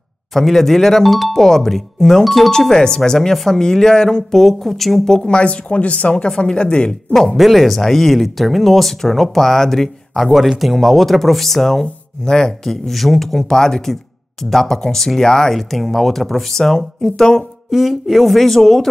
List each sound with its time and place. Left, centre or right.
0.3 s speech: centre
2.7 s speech: centre
5.3 s speech: left
6.2 s speech: centre
7.2 s speech: centre
11.8 s speech: centre
17.4 s speech: centre